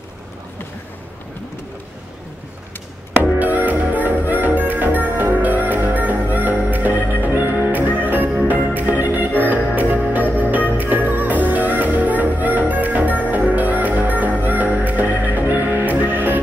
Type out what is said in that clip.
(no speech)